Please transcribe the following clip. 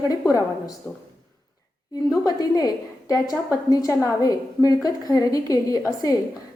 पुरावा नसतो. हिंदू पतीने त्याच्या पत्नीच्या नावे मिळकत खरेदी केली असेल.